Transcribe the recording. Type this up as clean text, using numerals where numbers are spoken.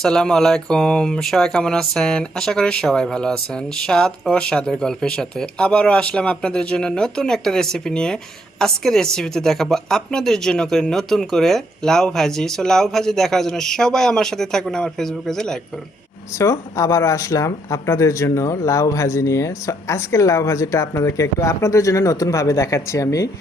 আসসালামু আলাইকুম, সবাই কেমন আছেন? আশা করি সবাই ভালো আছেন। স্বাদ ও স্বাদের গল্পের সাথে আবারও আসলাম আপনাদের জন্য নতুন একটা রেসিপি নিয়ে। আজকের রেসিপিতে দেখাবো আপনাদের জন্য করে নতুন করে লাউ ভাজি। সো লাউ ভাজি দেখার জন্য সবাই আমার সাথে থাকুন, আমার ফেসবুকে যে লাইক করুন। সো আবারও আসলাম আপনাদের জন্য লাউ ভাজি নিয়ে। সো আজকের লাউ ভাজিটা আপনাদেরকে একটু আপনাদের জন্য নতুনভাবে দেখাচ্ছি আমি।